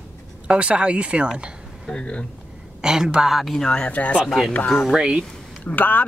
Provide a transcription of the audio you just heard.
Oh, so how are you feeling? Pretty good. And Bob, you know I have to ask about Bob. Fucking great. Bob.